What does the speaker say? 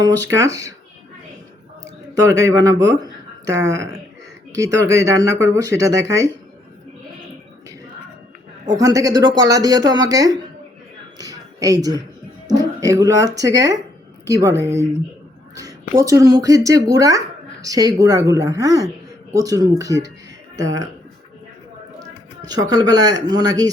নমস্কার। তরকারি বানাবো, তা কি তরকারি রান্না করব সেটা দেখাই। ওখান থেকে দুটো কলা দিও তো আমাকে। এই যে এগুলো হচ্ছে গে কি বলে, এই কচুর মুখের যে গুঁড়া, সেই গুঁড়াগুলা, হ্যাঁ কচুর মুখির। তা সকালবেলা মোনাকে।